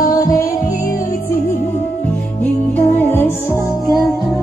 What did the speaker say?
的挑战，应该来相。